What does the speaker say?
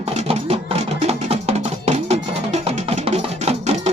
(no speech)